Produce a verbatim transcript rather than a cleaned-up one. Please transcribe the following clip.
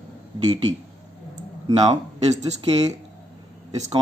dt. Now, is this k is